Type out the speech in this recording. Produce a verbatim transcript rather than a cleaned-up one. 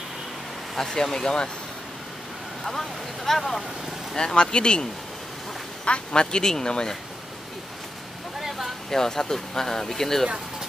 Asia Megamas. Abang, YouTube apa, Bang? Eh, Mat Kiding. Ah? Mat Kiding namanya. Yo, satu. Ah, bikin dulu.